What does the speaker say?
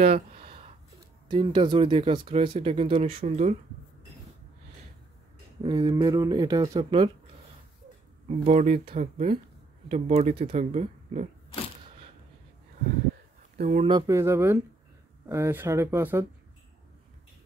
তিনটা জড়ি দিয়ে কাজ করা হয়েছে, এটা কিন্তু অনেক সুন্দর মেরুন। এটা হচ্ছে আপনার বডি থাকবে, এটা বডিতে থাকবে। ওড়না পেয়ে যাবেন 5.5 হাত।